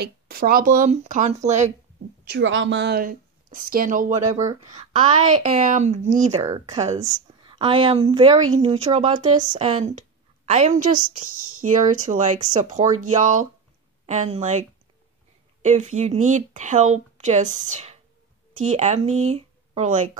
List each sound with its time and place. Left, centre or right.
0.0 s speech: right
2.2 s a woman's voice: right
4.4 s a woman's voice: centre
5.3 s speech: right
6.4 s a woman's voice: centre
15.6 s speech: right